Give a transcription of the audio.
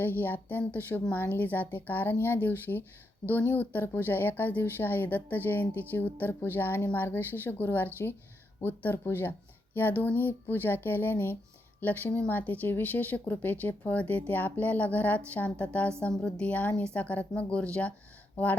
ही अत्यंत शुभ मानली जाते, कारण ह्या दिवशी दोन्ही उत्तरपूजा एकाच दिवशी आहे. दत्त जयंतीची उत्तरपूजा आणि मार्गशीर्ष गुरुवारची उत्तरपूजा, या दोन्ही पूजा केल्याने लक्ष्मी मातेचे विशेष कृपेचे फळ देते. आपल्याला घरात शांतता, समृद्धी आणि सकारात्मक ऊर्जा वाढ.